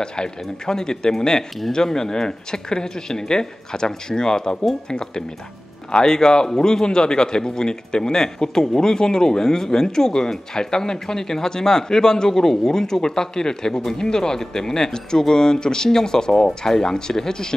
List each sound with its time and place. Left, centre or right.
0.0 s speech: left